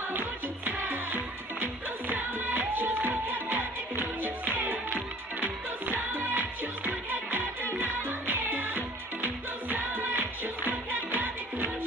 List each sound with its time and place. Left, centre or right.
0.7 s music: right